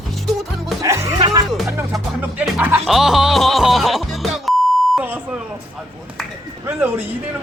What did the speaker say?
지도 못하는 것들이. 한 명 잡고 한 명 때리고. 어허허허. 나왔어요. 맨날 우리 2대1.